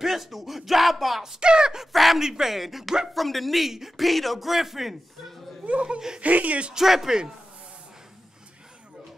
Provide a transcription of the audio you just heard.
Pistol, drive-by, skirt, family van, grip from the knee, Peter Griffin. He is tripping.